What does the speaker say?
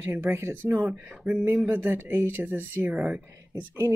Hand bracket. It's not. Remember that e to the 0 is